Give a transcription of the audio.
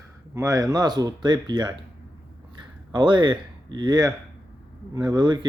Має назву Т5. Але є невеликий.